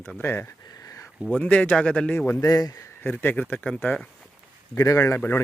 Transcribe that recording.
ಅಂತಂದರೆ ಒಂದೇ ಜಾಗದಲ್ಲಿ ಒಂದೇ ರೀತಿಯಾಗಿರ್ತಕ್ಕಂಥ ಗಿಡಗಳನ್ನ ಬೆಳವಣಿಗೆ.